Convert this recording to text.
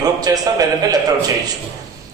Group చేస్తాం, లేదంటే left out చేయొచ్చు.